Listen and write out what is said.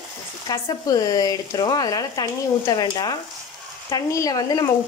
கசப்பு எடுத்துரும். அதனால் தண்ணி ஊற்ற வேண்டாம். தண்ணியில் வந்து நம்ம.